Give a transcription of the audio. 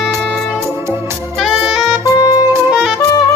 (no speech)